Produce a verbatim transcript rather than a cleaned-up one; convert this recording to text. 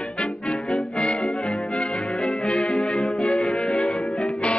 (no speech)